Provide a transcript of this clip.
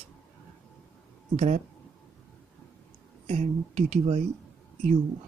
Grep and TTYU.